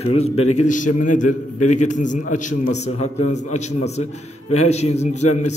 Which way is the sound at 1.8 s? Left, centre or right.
Left.